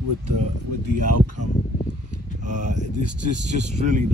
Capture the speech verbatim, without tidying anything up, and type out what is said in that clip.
With the with the outcome. Uh, this just just really.